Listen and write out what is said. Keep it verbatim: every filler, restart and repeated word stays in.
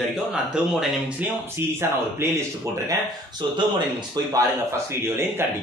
வரைக்கும் நான் தெர்மோடைனமிக்ஸ்லையும் சீரியஸாக நான் ஒரு பிளேலிஸ்ட் போட்டிருக்கேன். ஸோ தெர்மோடைனமிக்ஸ் போய் பாருங்க ஃபர்ஸ்ட் வீடியோலையும் கண்டிப்பாக.